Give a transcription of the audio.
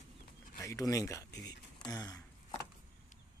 Tight ఉంది ఇంకా ఇది.